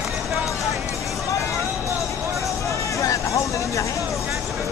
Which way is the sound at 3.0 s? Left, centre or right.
Left.